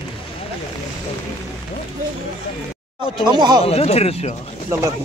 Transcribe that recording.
A Muḥa. لا، الله يرحمه.